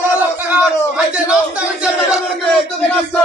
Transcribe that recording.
লাখ টাকা আজকে রাস্তা হয়েছে। রাস্তা।